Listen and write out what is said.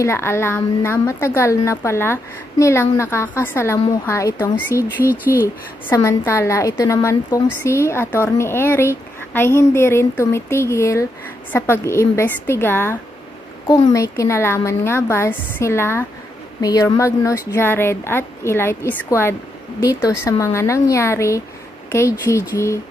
Nila alam na matagal na pala nilang nakakasalamuha itong si Gigi. Samantala, ito naman pong si Attorney Eric ay hindi rin tumitigil sa pag-iimbestiga kung may kinalaman nga ba sila Mayor Magnus, Jared at Elite Squad dito sa mga nangyari kay Gigi.